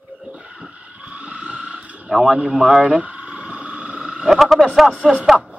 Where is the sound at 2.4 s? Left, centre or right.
Right.